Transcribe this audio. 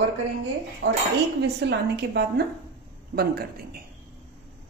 Cover करेंगे और एक विसल आने के बाद ना बंद कर देंगे।